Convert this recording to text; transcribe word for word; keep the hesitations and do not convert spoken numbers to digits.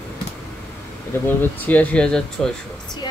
এটা পড়বে ছিয়াশি হাজার ছয়শো।